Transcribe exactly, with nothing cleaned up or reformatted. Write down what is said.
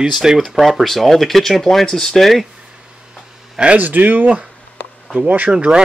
These stay with the property. So all the kitchen appliances stay, as do the washer and dryer.